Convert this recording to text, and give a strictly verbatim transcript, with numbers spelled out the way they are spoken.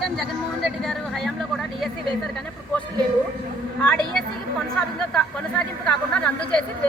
జగన్మోహన్ రెడ్డి గారు హయాంలో కూడా డిఎస్సి వేశారు, కానీ ఇప్పుడు పోస్టులు లేవు. ఆ డిఎస్సికి కొనసాగింపు కొనసాగింపు కాకుండా రద్దు చేసి.